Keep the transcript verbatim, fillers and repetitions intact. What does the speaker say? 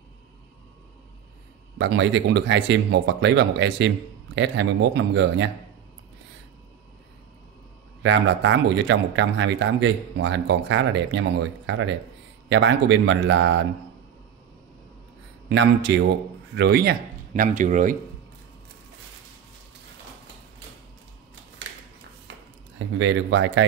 Bản Mỹ thì cũng được hai sim, một vật lý và một eSIM, S hai mươi mốt năm G nha. RAM là tám, bộ nhớ trong một trăm hai mươi tám gi ga bai, ngoại hình còn khá là đẹp nha mọi người, khá là đẹp. Giá bán của bên mình là năm triệu rưỡi nha, năm triệu rưỡi. Về được vài cây.